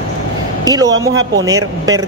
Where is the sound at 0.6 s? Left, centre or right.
Centre.